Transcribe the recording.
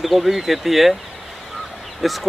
गोभी की खेती है, इसको।